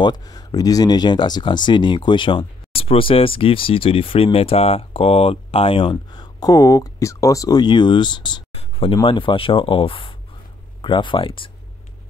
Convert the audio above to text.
What? Reducing agent, as you can see in the equation. This process gives you to the free metal called iron. Coke is also used for the manufacture of graphite.